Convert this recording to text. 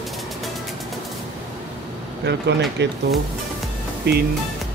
We'll connect it to pin.